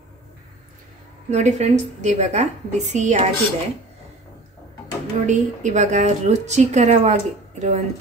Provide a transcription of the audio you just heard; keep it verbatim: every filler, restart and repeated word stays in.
ನೋಡಿ ಫ್ರೆಂಡ್ಸ್, ಇವಾಗ ಬಿಸಿ ಆಗಿದೆ. ನೋಡಿ, ಇವಾಗ ರುಚಿಕರವಾಗಿ ಇರುವಂಥ.